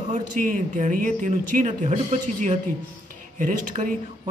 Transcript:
Her chin, તેણીએ તેનું ચીન હતી, હડપચી જે હતી એ રેસ્ટ કરી.